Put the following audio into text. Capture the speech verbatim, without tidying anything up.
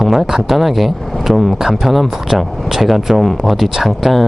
정말 간단하게 좀 간편한 복장, 제가 좀 어디 잠깐.